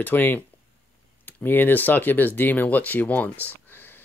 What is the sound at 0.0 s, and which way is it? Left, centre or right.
Speech, left.